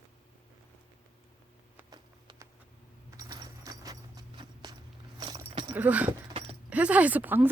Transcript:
그리고 회사에서 방송.